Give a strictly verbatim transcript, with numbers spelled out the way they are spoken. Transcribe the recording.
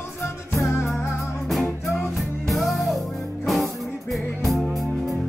Of the town, don't you know you're causing me pain?